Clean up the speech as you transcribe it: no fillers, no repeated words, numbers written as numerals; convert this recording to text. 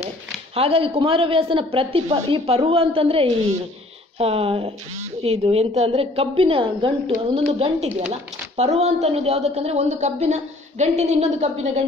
ಹಾಗಾಗಿ ಕುಮಾರವ್ಯಾಸನ ಪ್ರತಿ ಈ ಪರ್ವ ಅಂತಂದರೆ ಇದು ಎಂತ ಅಂದರೆ ಕಬ್ಬಿನ ಗಂಟು, ಒಂದೊಂದು ಗಂಟಿದೆಯಲ್ಲ, ಪರ್ವ ಅಂತ ಅನ್ನೋದು ಯಾವುದಕ್ಕಂದರೆ ಒಂದು ಕಬ್ಬಿನ ಗಂಟಿಂದ ಇನ್ನೊಂದು ಕಬ್ಬಿನ ಗಂಟು.